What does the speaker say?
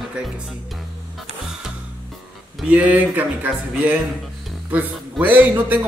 Me cae que sí. Bien, Kamikaze, bien. Pues, güey, no tengo